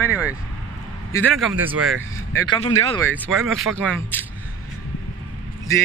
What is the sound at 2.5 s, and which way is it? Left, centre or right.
Speech, centre.